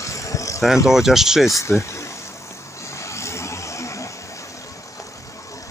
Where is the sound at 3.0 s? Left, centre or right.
Left.